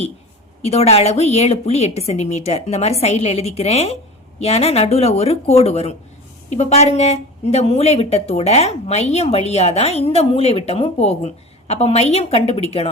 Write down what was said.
இதோட அளவு 7.8 சென்டிமீட்டர். இந்த மாதிரி சைடில் எழுதிக்கிறேன், ஏன்னா நடுவில் ஒரு கோடு வரும். இப்ப பாருங்க, இந்த மூலை விட்டத்தோட மையம் வழியாதான் இந்த மூலை விட்டமும் போகும். அப்ப மையம் கண்டுபிடிக்கணும்.